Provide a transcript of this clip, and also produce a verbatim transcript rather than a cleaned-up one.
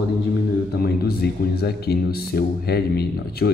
Podem diminuir o tamanho dos ícones aqui no seu Redmi Note oito.